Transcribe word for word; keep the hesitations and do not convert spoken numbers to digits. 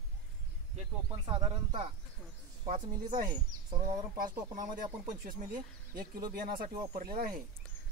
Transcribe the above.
हे टोपण साधारणतः पाच मिलीच आहे. सर्वसाधारण पाच टोपणामध्ये आपण पंचवीस मिली एक किलो बियाणासाठी वापरलेलं आहे.